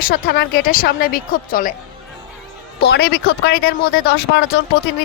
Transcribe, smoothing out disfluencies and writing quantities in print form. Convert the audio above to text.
থানার গেটের সামনে বিক্ষোভ চলে। পরে বিক্ষোভকারীদের মধ্যে 10-12 জন প্রতিনিধি।